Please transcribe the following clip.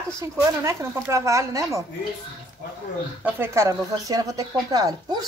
4, 5 anos, né, que não comprava alho, né, amor? Isso, 4 anos. Eu falei, caramba, esse ano eu vou ter que comprar alho. Por